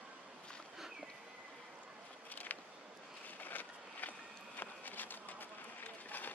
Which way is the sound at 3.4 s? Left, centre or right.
Left.